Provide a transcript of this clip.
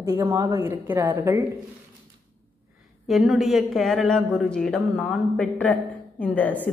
அதிகமாக இருக்கிறார்கள். என்னுடைய கேரளா குருஜியிடம் நான் பெற்ற இந்த.